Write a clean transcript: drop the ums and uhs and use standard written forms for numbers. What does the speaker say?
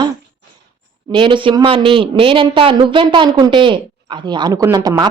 నేను సింహాన్ని, నేనెంత నువ్వెంత అనుకుంటే అది అనుకున్నంత.